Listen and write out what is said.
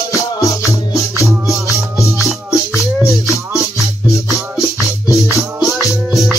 राम। ये राम के भक्त प्यारे।